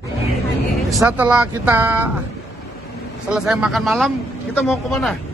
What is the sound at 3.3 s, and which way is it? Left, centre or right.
A man's voice, centre.